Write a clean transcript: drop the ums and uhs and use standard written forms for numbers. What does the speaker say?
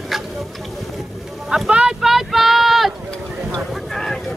A pojď, pojď, pojď!